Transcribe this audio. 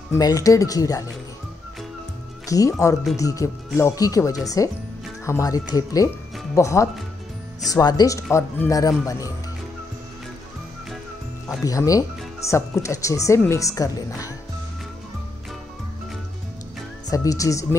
Melted घी डालेंगे। घी और दूधी के लौकी के वजह से हमारे थेपले बहुत स्वादिष्ट और नरम बनेंगे। अभी हमें सब कुछ अच्छे से मिक्स कर लेना है। सभी चीज़।